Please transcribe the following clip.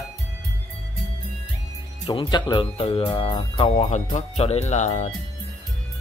Chuẩn chất lượng từ khâu hình thức cho đến là.